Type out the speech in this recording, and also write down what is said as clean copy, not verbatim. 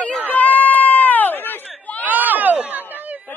You go! Oh!